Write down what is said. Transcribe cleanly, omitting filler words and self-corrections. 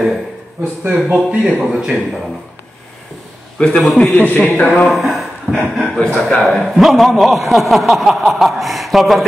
Queste bottiglie cosa c'entrano? Queste bottiglie c'entrano. Vuoi staccare? No, no, no. La